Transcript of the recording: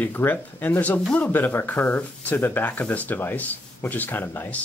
Grip, and there's a little bit of a curve to the back of this device, which is kind of nice.